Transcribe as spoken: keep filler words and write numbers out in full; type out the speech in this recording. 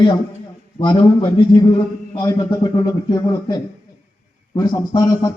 അറിയാം, വനവും വന്യജീവികളുമായി ബന്ധപ്പെട്ടുള്ള വിഷയങ്ങളൊക്കെ ഒരു സംസ്ഥാന സർക്കാർ.